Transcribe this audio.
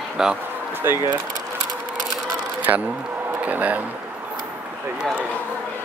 Đâu? Kìa. Khánh, Kệ Nam.